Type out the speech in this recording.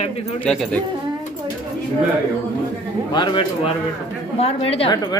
क्या कहते हैं? बाहर बैठो, बाहर बैठो, बाहर बैठ जाओ। बैठो।